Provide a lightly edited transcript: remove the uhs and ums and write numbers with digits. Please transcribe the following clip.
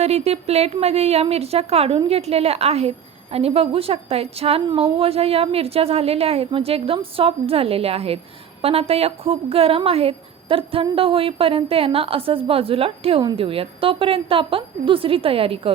तर इथे प्लेटमध्ये या मिरच्या काढून घेतलेल्या आहेत आणि बघू शकताय छान मऊ अशा या मिरच्या झालेल्या आहेत, म्हणजे एकदम सॉफ्ट झालेल्या आहेत. पण आता या खूप गरम आहेत, तर थंड होईपर्यंत यांना असंच बाजूला ठेवून देऊयात. तोपर्यंत आपण दुसरी तयारी करू.